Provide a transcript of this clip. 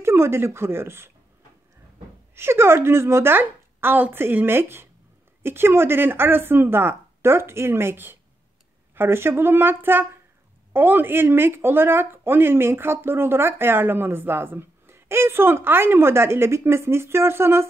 Modeli kuruyoruz. Şu gördüğünüz model 6 ilmek. İki modelin arasında 4 ilmek haroşa bulunmakta. 10 ilmek olarak 10 ilmeğin katları olarak ayarlamanız lazım. En son aynı model ile bitmesini istiyorsanız.